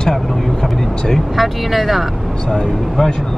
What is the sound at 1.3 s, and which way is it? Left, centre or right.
Speech, centre.